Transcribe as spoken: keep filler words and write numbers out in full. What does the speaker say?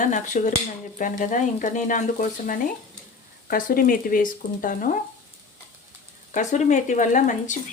నాకు షుగర్ ఉందని చెప్పాను కదా, ఇంకా నేను అందుకోసమని కసూరి మేతి వేసుకుంటాను. కసూరి మేతి వల్ల మంచి.